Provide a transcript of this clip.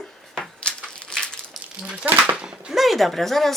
Może to? No i dobra, zaraz.